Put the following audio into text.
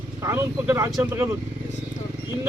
ಕಾನೂನು ಪ್ರಕಾರ ಆಕ್ಷನ್ ತಗೋಬೇಕು. ಇನ್ನು.